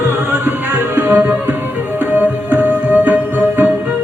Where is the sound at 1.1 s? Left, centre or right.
Right.